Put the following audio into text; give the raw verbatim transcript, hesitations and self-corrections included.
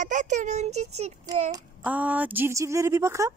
Da turuncu çıktı. Aa, civcivlere bir bakalım.